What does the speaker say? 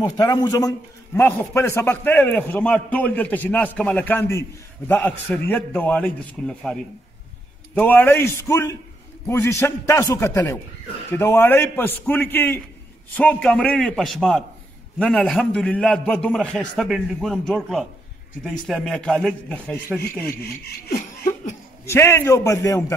محترم زمونږ، ما خو خپل سبق نه ویلی، خو زما ټول دلته چې ناست کوم هلکان دي، دا اکثریت د واړۍ د سکول نه فارغ دي. د واړۍ سکول پوزیشن تاسو کتلی و چې د واړۍ په سکول کې څو کمرې وې په شمار. نن الحمدلله دوه دومره ښایسته بلډینګونه هم جوړ کړه چې د اسلامیه کالج نه ښایسته دي که نه دي؟ چینج او بدلی هم.